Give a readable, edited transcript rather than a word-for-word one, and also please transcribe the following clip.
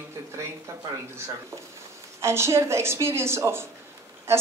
And share the experience of.